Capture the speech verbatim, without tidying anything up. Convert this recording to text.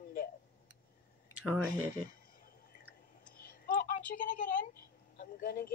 No. Hard headed. Well, aren't you gonna get in? I'm gonna get.